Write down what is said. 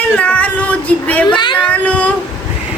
নানু জিতবে বা নানু।